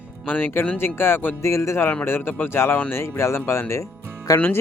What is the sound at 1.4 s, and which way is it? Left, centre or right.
Speech, left.